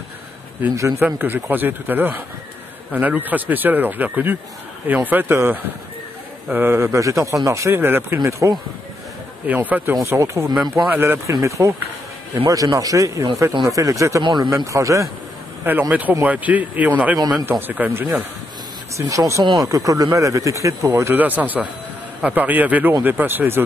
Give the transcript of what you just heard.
Il y a une jeune femme que j'ai croisée tout à l'heure, un look très spécial, alors je l'ai reconnue. Et en fait, j'étais en train de marcher, elle a pris le métro. Et en fait, on se retrouve au même point, elle a pris le métro, et moi j'ai marché, et en fait, on a fait exactement le même trajet. Elle en métro, moi à pied, et on arrive en même temps, c'est quand même génial. C'est une chanson que Claude Lemesle avait écrite pour Joe Dassin, ça. À Paris à vélo, on dépasse les